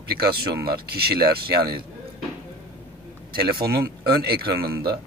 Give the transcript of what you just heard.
Aplikasyonlar, kişiler, yani telefonun ön ekranında.